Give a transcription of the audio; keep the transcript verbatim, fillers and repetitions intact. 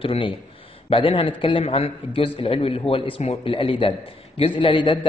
الإلكترونية. بعدين هنتكلم عن الجزء العلوي اللي هو اللي اسمه الاليداد. جزء الاليداد ده.